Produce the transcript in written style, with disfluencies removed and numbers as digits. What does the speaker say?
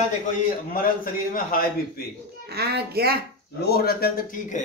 देखो, ये मरल शरीर में हाई बीपी। आ गया। लो रहता है तो ठीक है।